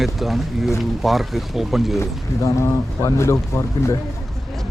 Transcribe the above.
സമയത്താണ് ഈ ഒരു പാർക്ക് ഓപ്പൺ ചെയ്തത്. ഇതാണ് പാൻവിലോ പാർക്കിന്റെ.